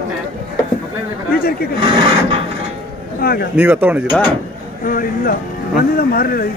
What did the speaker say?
ನೀವು ತೊಗೊಂಡಿದ್ದೀರಾ? ಇಲ್ಲ, ಬಂದಿಲ್ಲ, ಮಾರಲಿಲ್ಲ.